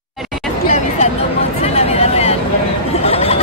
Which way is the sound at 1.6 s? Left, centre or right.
Centre.